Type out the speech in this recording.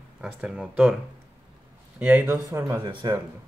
hasta el motor. Y hay dos formas de hacerlo.